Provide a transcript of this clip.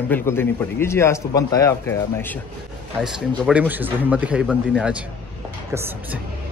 बिल्कुल देनी पड़ेगी जी, आज तो बनता है आपका यार नाइशा आइसक्रीम का। बड़ी मुश्किल से हिम्मत दिखाई बंदी ने आज, कसम से।